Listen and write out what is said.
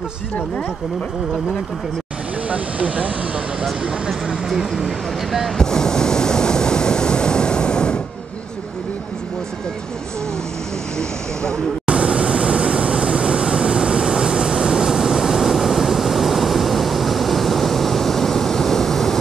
Possible, maintenant, je vais quand même prendre un angle qui me permet. Possible, maintenant, je vais quand même prendre un angle qui me permet de voler plus ou moins à cette altitude.